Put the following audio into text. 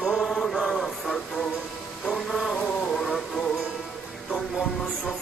Τον άφθαρτο, τον αόρατο, το μόνο.